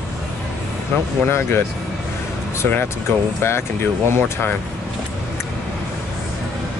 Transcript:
Nope, we're not good. So we're gonna have to go back and do it one more time.